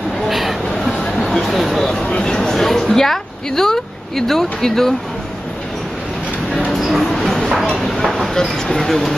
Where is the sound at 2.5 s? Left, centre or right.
Centre.